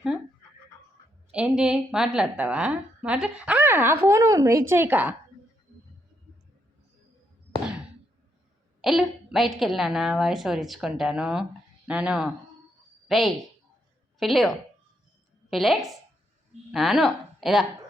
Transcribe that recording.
ఏంటి మాట్లాడతావా? ఆ ఫోను ఇచ్చేయక వెళ్ళు, బయటికి వెళ్ళానా, వాయిస్ ఓవర్ ఇచ్చుకుంటాను. నాను రేయ్ ఫిలిక్స్ నాను ఏదా.